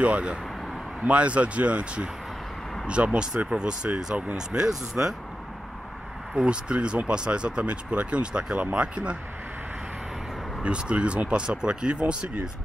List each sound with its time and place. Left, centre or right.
0.0 s speech: right
3.4 s speech: right
6.4 s speech: right
10.6 s speech: right